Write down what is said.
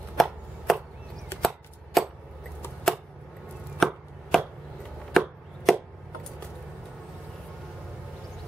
(no speech)